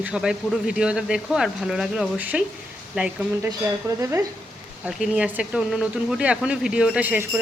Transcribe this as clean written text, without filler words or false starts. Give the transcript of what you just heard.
সবাই পুরো ভিডিওটা দেখো, আর ভালো লাগলে অবশ্যই লাইক কমেন্টটা শেয়ার করে দেবে। কালকে নিয়ে আসছে একটা অন্য নতুন ভিডিও। এখনই ভিডিওটা শেষ করে।